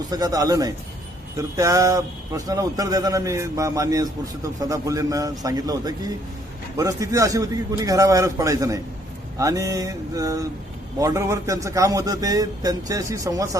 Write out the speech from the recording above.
पुस्तकात आलं नाही. तर त्या प्रश्नाला उत्तर देताना मी माननीय पुरुषोत्तम सदाफुलेंना सांगितलं होतं की परिस्थिती अशी होती की कोणी घराबाहेरच पडायचं नाही आणि बॉर्डरवर त्यांचं काम होतं, ते त्यांच्याशी संवाद.